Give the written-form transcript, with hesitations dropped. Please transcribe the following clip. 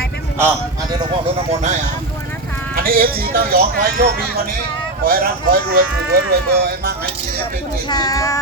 อ้าวอันนี้หลวงพ่อรดน้ำมนต์ให้อ่ะ อันนี้ FC เต้ายองขอให้โชคดีวันนี้ขอให้ร่ำขอให้รวยถูกหวยรวยเบอร์ให้มั่งให้มีให้เป็นเศรษฐี